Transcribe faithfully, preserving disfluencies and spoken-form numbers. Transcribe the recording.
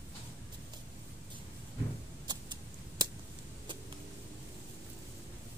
(no speech)